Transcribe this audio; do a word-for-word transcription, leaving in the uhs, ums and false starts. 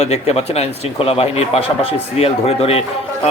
দেখতে পাচ্ছেন আইন শৃঙ্খলা বাহিনীর পাশাপাশি সিরিয়াল ধরে ধরে।